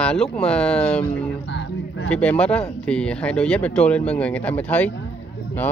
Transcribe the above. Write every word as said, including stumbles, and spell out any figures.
À, lúc mà khi bé mất á thì hai đôi dép nó trôi lên mọi người, người ta mới thấy. Đó.